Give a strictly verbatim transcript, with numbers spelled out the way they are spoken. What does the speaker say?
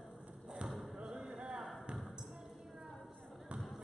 Show who you have.